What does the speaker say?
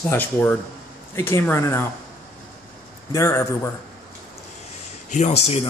Splashboard. They came running out. They're everywhere. You don't see them.